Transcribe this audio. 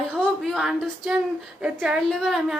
I hope you understand child labor. আমি।